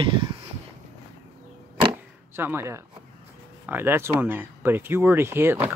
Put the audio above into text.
Something like that. All right, that's on there. But if you were to hit like